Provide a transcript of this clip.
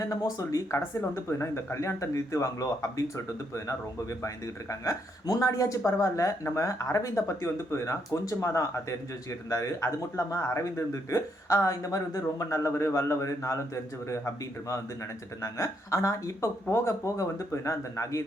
என்னென்னமோ சொல்லி கடைசியில் வந்து பார்த்தீங்கன்னா இந்த கல்யாணத்தை நிறுத்துவாங்களோ அப்படின்னு சொல்லிட்டு வந்து பார்த்தீங்கன்னா ரொம்பவே பயந்துகிட்டு இருக்காங்க. முன்னாடியாச்சும் பரவாயில்ல, நம்ம அரவிந்தை பற்றி வந்து பார்த்தீங்கன்னா கொஞ்சமாக தான் தெரிஞ்சு வச்சுக்கிட்டு இருந்தாரு. அது மட்டும் இல்லாமல் அரவிந்த் இருந்துட்டு இந்த மாதிரி வந்து ரொம்ப நல்லவர், வல்லவர், நாளும் தெரிஞ்சவர் அப்படின்ற மாதிரி வந்து நினைச்சிட்டு இருந்தாங்க. ஆனால் இப்போ போக போக வந்து பார்த்தீங்கன்னா அந்த நகையை